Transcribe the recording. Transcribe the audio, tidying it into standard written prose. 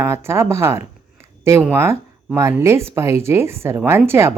भार, तेव्हा मानलेच पाहिजे सर्वांचे आभार.